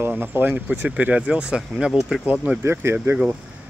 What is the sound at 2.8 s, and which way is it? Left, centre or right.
Speech, right.